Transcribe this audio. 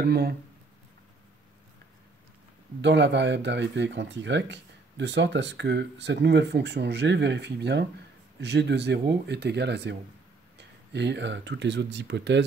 Dans la variable d'arrivée grand Y, de sorte à ce que cette nouvelle fonction g vérifie bien g de 0 est égal à 0. Et toutes les autres hypothèses.